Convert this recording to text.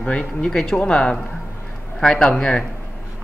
Với những cái chỗ mà hai tầng này.